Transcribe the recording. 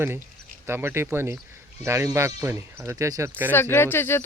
पण आहे, टमाटे पण आहे, डाळिंब बाग पण आहे. आता त्या शेतकऱ्यांची सगळ्याच याच्यात.